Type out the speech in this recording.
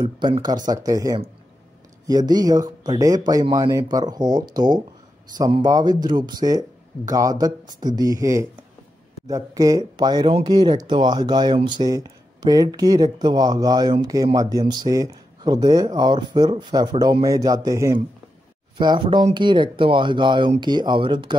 उत्पन्न कर सकते हैं। यदि यह बड़े पैमाने पर हो तो संभावित रूप से घातक स्थिति है। धक्के पैरों की रक्तवाहिकाओं से पेट की रक्तवाहिकाओं के माध्यम से हृदय और फिर फेफड़ों में जाते हैं। फेफड़ों की रक्तवाहिकाओं की अवरुद्ध।